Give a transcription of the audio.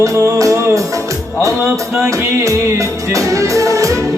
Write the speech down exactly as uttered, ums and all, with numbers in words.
Alıp da gittin.